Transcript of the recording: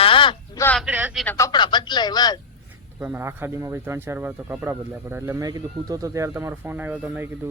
હા, જો આગળ હજી કપડા બદલાય બસ. તો અમારે આખા દીમાં પછી ત્રણ ચાર વાર તો કપડાં બદલાવા પડે. એટલે મેં કીધું, હું તો ત્યારે તમારો ફોન આવ્યો તો મેં કીધું.